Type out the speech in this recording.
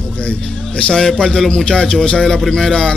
Ok. Esa es parte de los muchachos, esa es la primera.